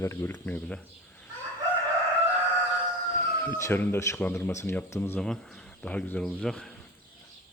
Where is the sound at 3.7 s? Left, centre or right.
Left.